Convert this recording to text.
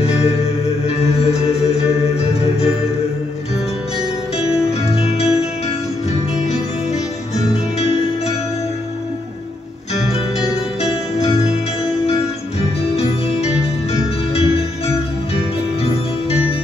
(no speech)